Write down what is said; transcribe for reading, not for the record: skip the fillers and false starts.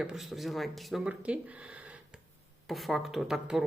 Я просто взяла якісь номерки. По факту, так по.